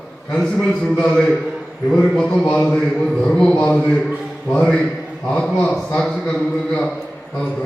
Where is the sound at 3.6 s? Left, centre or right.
Centre.